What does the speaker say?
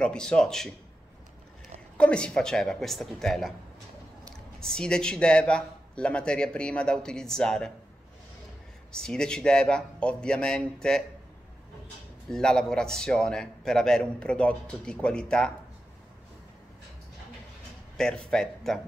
Propri soci. Come si faceva questa tutela? Si decideva la materia prima da utilizzare, si decideva ovviamente la lavorazione per avere un prodotto di qualità perfetta.